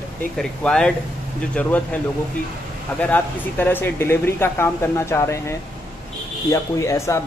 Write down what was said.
एक रिक्वायर्ड जो ज़रूरत है लोगों की। अगर आप किसी तरह से डिलीवरी का काम करना चाह रहे हैं या कोई ऐसा।